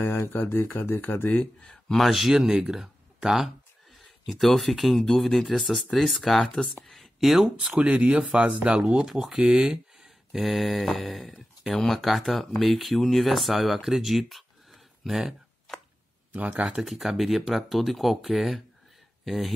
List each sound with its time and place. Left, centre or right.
0.0 s speech: left
0.3 s speech: left
1.3 s speech: left
1.7 s speech: centre
4.3 s speech: centre
6.9 s a sound: centre
7.5 s speech: centre
16.3 s speech: right
16.8 s speech: centre